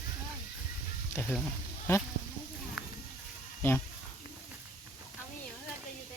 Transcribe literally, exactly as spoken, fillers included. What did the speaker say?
แต่เฮิงฮะ ยัง เอามีเพื่อนจะอยู่